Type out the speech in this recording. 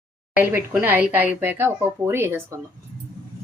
Oil పెట్టుకుని oil కాగిపోయాక ఒక్కొక్క పూరి వేసేసుకుందాం.